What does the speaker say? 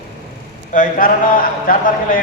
Ei karon jar jar khelai.